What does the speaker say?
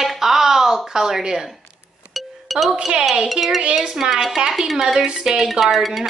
All colored in. Okay, here is my Happy Mother's Day garden.